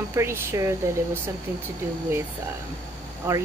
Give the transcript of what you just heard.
I'm pretty sure that it was something to do with